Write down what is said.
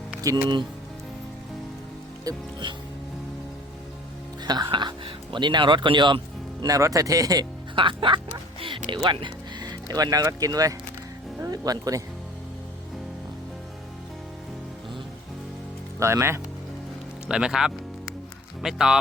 กิน อึ๊บ วันนี้นั่งรถคนโยม นั่งรถเท่ๆ ไอ้อ้วน ไอ้อ้วนนั่งรถกินเว้ย เฮ้ยอ้วนกูนี่ อร่อยไหม อร่อยไหมครับ ไม่ตอบ